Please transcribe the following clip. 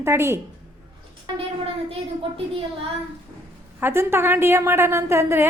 ತಡಿ. ಏನ್ ಮಾಡೋಣಂತೆ? ಇದನ್ನ ಕೊಟ್ಟಿದೀಯಲ್ಲ. ಅದನ್ನ ತಗೊಂಡು ಏನು ಮಾಡೋಣ ಅಂತಂದರೆ.